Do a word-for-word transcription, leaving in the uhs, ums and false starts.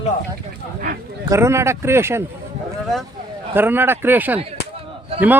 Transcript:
Karunada creation, Karunada creation ನಿಮ್ಮ.